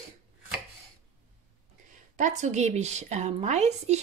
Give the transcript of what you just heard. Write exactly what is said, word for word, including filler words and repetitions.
Dazu gebe ich äh, Mais. Ich